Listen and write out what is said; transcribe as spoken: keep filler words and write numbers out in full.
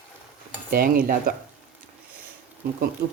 തേങ്ങയില്ലാത്ത നമുക്ക്.